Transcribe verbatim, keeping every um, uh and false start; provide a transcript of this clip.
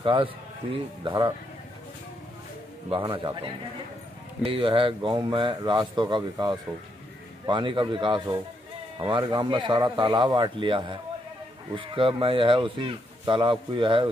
विकास की धारा बहाना चाहता हूँ मैं। ये जो है गांव में रास्तों का विकास हो, पानी का विकास हो। हमारे गांव में सारा तालाब आट लिया है, उसका मैं यह है उसी तालाब को जो है।